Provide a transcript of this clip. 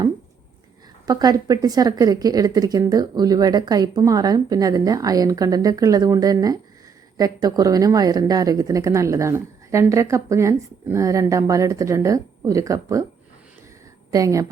അപ്പോൾ കരിപ്പെട്ടി ശർക്കരയ്ക്ക് എടുത്തിരിക്കുന്നത് ഉലുവയുടെ കയ്പ്പ് മാറാനും പിന്നെ അതിൻ്റെ അയൺ കണ്ടൻ്റൊക്കെ ഉള്ളത് കൊണ്ട് തന്നെ രക്തക്കുറവിനും വയറിൻ്റെ ആരോഗ്യത്തിനൊക്കെ നല്ലതാണ്. 2.5 കപ്പ് ഞാൻ രണ്ടാം പാലെടുത്തിട്ടുണ്ട്. 1 കപ്പ് തേങ്ങാപ്പാൽ.